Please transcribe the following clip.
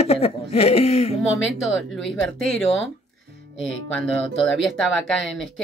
Cualquier cosa. Un momento, Luis Bertero, cuando todavía estaba acá en